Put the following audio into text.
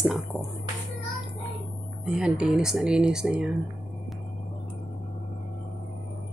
Na ako. Ayan, linis na linis na yan.